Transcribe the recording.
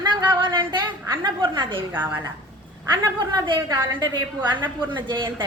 అన్నం కావాలంటే అన్నపూర్ణాదేవి కావాలా. అన్నపూర్ణాదేవి కావాలంటే రేపు అన్నపూర్ణ జయంతి.